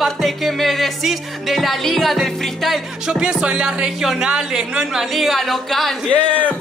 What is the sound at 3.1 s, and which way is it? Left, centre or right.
Speech, right.